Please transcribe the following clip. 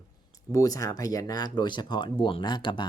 บูชาพญานาคโดยเฉพาะบ่วงนาคบา